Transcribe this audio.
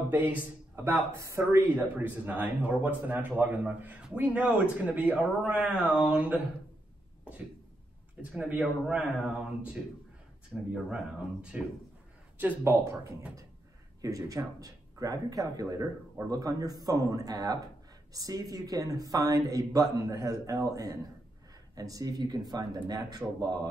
Base about 3 that produces 9, or what's the natural logarithm of 9? We know it's going to be around 2. It's going to be around 2. It's going to be around 2. Just ballparking it. Here's your challenge. Grab your calculator or look on your phone app, see if you can find a button that has ln, and see if you can find the natural log.